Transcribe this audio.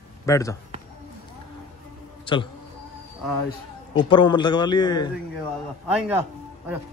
बैठ जा, चल। ऊपर वो मत लगवा लिए। आएंगा।